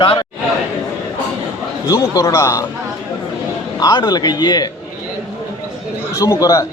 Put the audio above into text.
Zoom கொரடா ஆடுல கையே சுமு கொர.